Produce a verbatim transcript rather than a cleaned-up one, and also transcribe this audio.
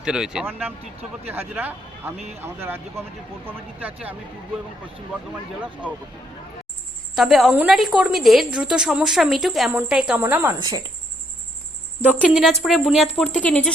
রয়েছেন। আমার নাম তীর্থপতি হাজরা। আমি আমাদের রাজ্য কমিটির কোর কমিটিতে আছে। আমি পূর্ব এবং পশ্চিম বর্ধমান জেলার সভাপতি। তবে অঙ্গনওয়াড়ি কর্মীদের দ্রুত সমস্যা মিটুক, এমনটাই কামনা মানুষের। দক্ষিণ দিনাজপুরের বুনিয়াদপুর থেকে নিজস্ব।